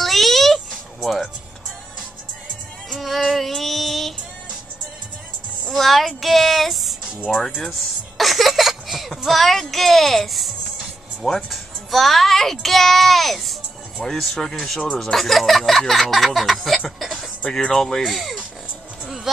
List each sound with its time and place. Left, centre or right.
0.0 s music: centre
3.0 s music: centre
5.7 s speech: centre
8.2 s a sound: centre
9.2 s speech: centre
11.5 s a child's voice: centre
17.0 s a sound: centre
17.5 s speech: centre
18.0 s speech: centre